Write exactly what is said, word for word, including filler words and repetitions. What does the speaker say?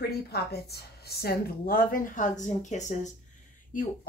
Pretty Poppets send love and hugs and kisses. You